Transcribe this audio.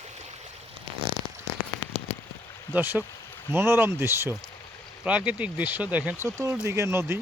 দর্শক, মনোরম দৃশ্য, প্রাকৃতিক দৃশ্য দেখেন, চতুর্দিকে নদী।